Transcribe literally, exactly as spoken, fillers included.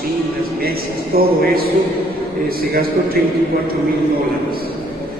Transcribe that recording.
Mesas, todo eso, eh, se gastó treinta y cuatro mil dólares.